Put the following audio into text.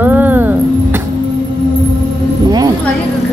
Nè.